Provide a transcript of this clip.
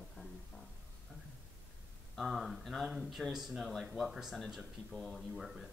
Kind of thought. Okay. And I'm curious to know, like, what percentage of people you work with